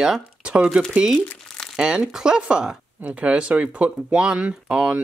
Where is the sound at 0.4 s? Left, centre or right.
Centre.